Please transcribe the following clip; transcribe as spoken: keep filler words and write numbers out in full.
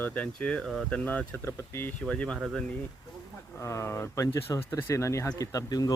त्यांचे अ, त्यांना छत्रपती शिवाजी महाराजांनी अ, पंचसहस्त्र सेनानी हा किताब देऊन.